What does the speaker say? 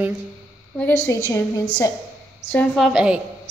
Lego Speed Champion set 758.